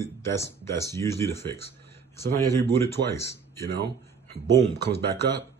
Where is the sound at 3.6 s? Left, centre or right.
Right.